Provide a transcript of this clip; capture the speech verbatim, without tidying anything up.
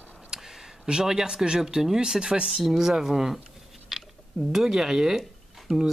Je regarde ce que j'ai obtenu. Cette fois-ci, nous avons deux guerriers. Nous